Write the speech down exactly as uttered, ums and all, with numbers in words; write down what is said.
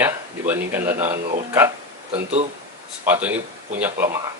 Dibandingkan dengan low cut, tentu sepatu ini punya kelemahan.